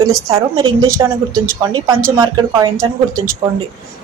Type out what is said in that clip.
పిలుస్తారు. మీరు ఇంగ్లీష్లోనే గుర్తుంచుకోండి, punch marked coins అని గుర్తుంచుకోండి.